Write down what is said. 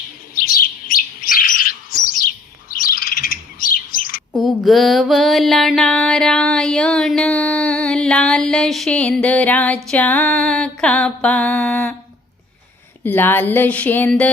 उगवला नारायण लाल शेंदराच्या खापा, लाल.